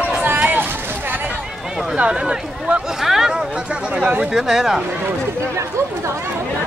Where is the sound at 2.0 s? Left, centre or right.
Centre.